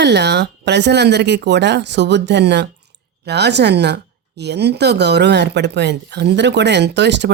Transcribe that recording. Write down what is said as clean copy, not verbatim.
వల్ల ప్రజలందరికీ కూడా సుబుద్ధన్న, రాజన్న ఎంతో గౌరవం ఏర్పడిపోయింది. అందరూ కూడా ఎంతో.